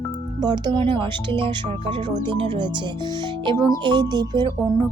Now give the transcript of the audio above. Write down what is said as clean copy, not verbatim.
বর্তমানে অস্ট্রেলিয়া সরকারের অধীনে রয়েছে এবং এই দ্বীপের অন্য।